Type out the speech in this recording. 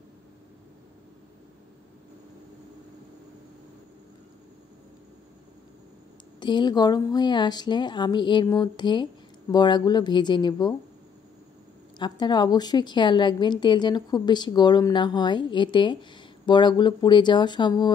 তেল গরম হয়ে আসলে আমি এর মধ্যে বড়াগুলো ভেজে নেব। আপনারা অবশ্যই খেয়াল রাখবেন তেল যেন খুব বেশি গরম না হয়, এতে বড়াগুলো পুড়ে যাওয়ার সম্ভাবনা।